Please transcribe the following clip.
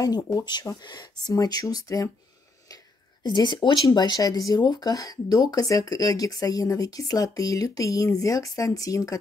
Общего самочувствия. Здесь очень большая дозировка доказа гексаеновой кислоты, лютеин, зеаксантин,